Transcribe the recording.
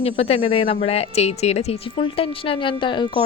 കഴിഞ്ഞപ്പോൾ തന്നെ ദേ നമ്മുടെ ചേച്ചി ഫുൾ ടെൻഷനാണ്. ഞാൻ.